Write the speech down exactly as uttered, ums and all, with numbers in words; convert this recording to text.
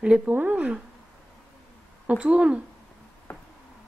L'éponge? On tourne?